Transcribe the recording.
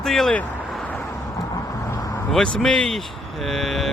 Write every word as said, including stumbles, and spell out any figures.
Восьмий.